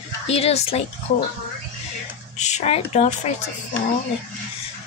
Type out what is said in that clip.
You just like hold, try not for it to fall. Like.